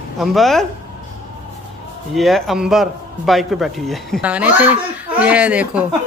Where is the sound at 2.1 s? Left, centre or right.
Centre.